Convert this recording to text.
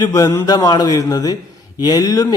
ഒരു ബന്ധമാണ് വരുന്നത്. എല്ലും.